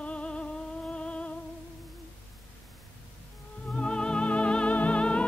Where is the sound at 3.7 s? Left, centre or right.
Centre.